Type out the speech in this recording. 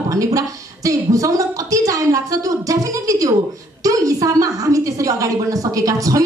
भन्ने कुरा चाहिँ घुसाउन कति टाइम लाग्छ, त्यो डेफिनेटली त्यो हो। त्यो हिसाबमा हामी त्यसरी अगाडि बढ्न सकेका छैनौँ।